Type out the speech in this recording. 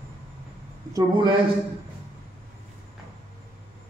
Trubul est.